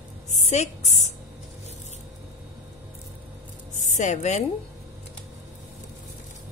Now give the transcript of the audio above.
6, 7.